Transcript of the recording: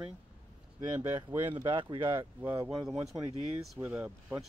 Then back way in the back, we got one of the 120Ds with a bunch